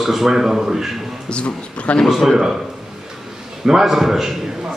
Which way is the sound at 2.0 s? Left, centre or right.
Centre.